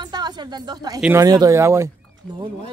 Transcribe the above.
Y no han ido todavía agua ahí. No, no hay.